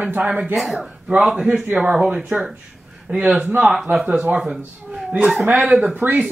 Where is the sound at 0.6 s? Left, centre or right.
Centre.